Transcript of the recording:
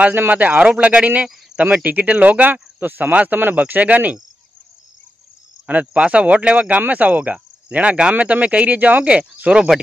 समाज ने माथे आरोप लगाड़ी ने तमे टिकट लोगा तो समाज तमने बख्शेगा नी। अने पासा वोट लेवा गाम में सावोगा। जणा गाम में तमे कही रही जाओ के सोरो भटकी।